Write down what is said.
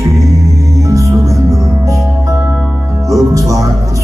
She surrenders. Looks like.